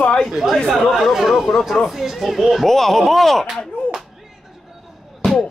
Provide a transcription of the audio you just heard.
Vai. Isso, curou, curou, curou, curou, curou. Boa, roubou!